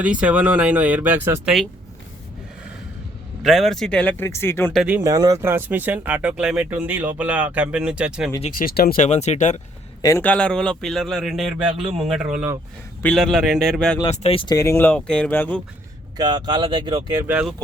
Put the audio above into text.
7, 9 air bags వస్తాయి. Driver seat electric seat ఉంటుంది. Manual transmission, auto climate ఉంది. లోపల కంపెనీ నుంచి వచ్చిన music system, 7 seater. వెనకాల రోలో పిల్లర్ల రెండు ఎయిర్ బ్యాగులు, ముంగట రోలో పిల్లర్ల రెండు ఎయిర్ బ్యాగులు వస్తాయి. స్టీరింగ్లో ఒక ఎయిర్ బ్యాగు, కాళ్ళ దగ్గర ఒక ఎయిర్ బ్యాగు.